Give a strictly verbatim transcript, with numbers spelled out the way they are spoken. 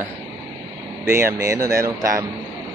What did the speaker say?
Bem ameno, né? Não tá.